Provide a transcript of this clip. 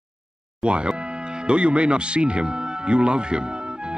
While, though you may not have seen him, you love him.